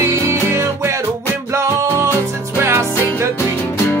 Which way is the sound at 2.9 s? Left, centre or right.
Left.